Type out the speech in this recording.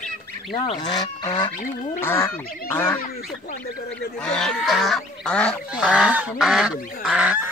نه، یه ور.